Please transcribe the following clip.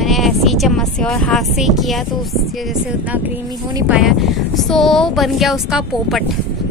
मैंने ऐसे ही चम्मच से और हाथ से ही किया तो उसकी वजह से उतना क्रीमी हो नहीं पाया, सो बन गया उसका पोपट।